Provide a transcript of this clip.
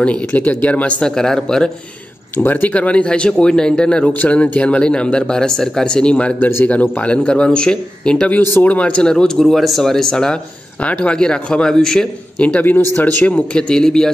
એટલે કે 11 માસના કરાર પર ભરતી કરવાની થાય છે. કોવિડ-19ના રોગચાળાને ધ્યાનમાં લઈ નામદાર ભારત સરકારશ્રીની માર્ગદર્શિકાનું પાલન કરવાનું છે. ઇન્ટરવ્યૂ 16 માર્ચના રોજ ગુરુવારે સવારે 8:30 વાગે રાખવામાં આવ્યું છે. ઇન્ટરવ્યૂનું સ્થળ છે મુખ્ય તેલીબિયા.